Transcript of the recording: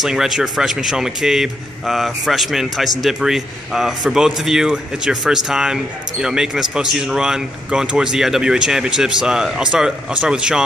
Redshirt freshman Sean McCabe, freshman Tyson Dippery. For both of you, it's your first time, making this postseason run, going towards the EIWA championships. I'll start with Sean.